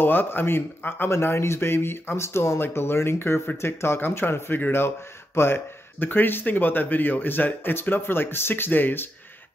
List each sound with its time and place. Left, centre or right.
0.0 s speech: left
1.1 s speech: left
2.6 s speech: left
4.8 s speech: left
6.0 s speech: left